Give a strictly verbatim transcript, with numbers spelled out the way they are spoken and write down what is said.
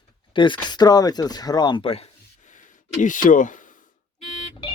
Тиск стравиться з рампи. І все.